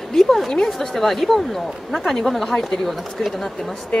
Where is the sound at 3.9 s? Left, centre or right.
Centre.